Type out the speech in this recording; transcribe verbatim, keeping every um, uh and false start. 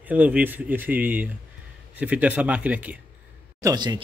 Resolvi esse, esse, esse efeito dessa máquina aqui. Então, gente.